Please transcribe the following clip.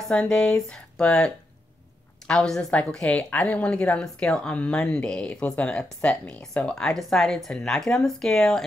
Sundays, but I was just like, okay, I didn't want to get on the scale on Monday if it was going to upset me. So I decided to not get on the scale.